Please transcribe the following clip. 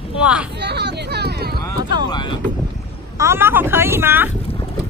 哇，好痛！好，马孔可以吗？